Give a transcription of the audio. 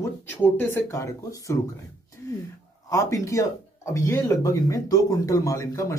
वो छोटे से कार्य को शुरू करें। आप इनकी अब ये लगभग इनमें 2 कुंटल माल इनका।